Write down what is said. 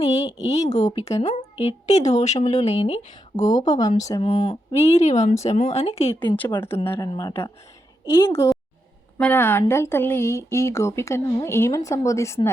ఈ గోపికను ఎట్టి దోషములు లేని గోపవంశము, వీరి వంశము అని కీర్తించబడుతున్నారనమాట. మన ఆండాళ్ తల్లి ఈ గోపికను ఏమని సంబోధిస్తున్నారు?